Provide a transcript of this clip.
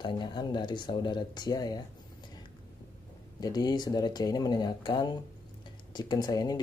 Pertanyaan dari saudara Cia ya. Jadi saudara Cia ini menanyakan chicken saya ini.